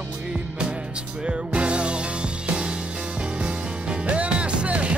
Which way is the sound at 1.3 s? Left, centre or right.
Right.